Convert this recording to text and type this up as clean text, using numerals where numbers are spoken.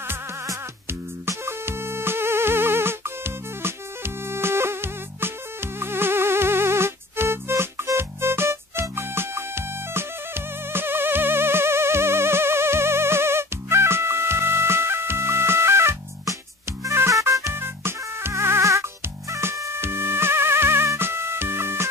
(no speech)